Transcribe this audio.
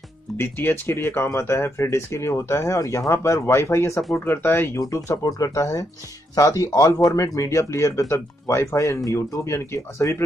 DTH के लिए काम आता है, फ्री डिश के लिए होता है। और यहाँ पर वाईफाई ये सपोर्ट करता है, यूट्यूब सपोर्ट करता है, साथ ही all format media player with WiFi and YouTube, यानी कि सभी।